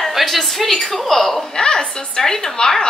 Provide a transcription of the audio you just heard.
Which is pretty cool. Yeah, so starting tomorrow,